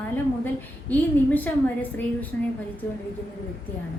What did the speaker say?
കാലം മുതൽ ഈ നിമിഷം വരെ ശ്രീകൃഷ്ണനെ ഭജിച്ചുകൊണ്ടിരിക്കുന്ന ഒരു വ്യക്തിയാണ്.